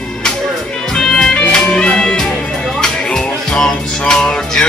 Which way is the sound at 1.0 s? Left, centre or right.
Centre.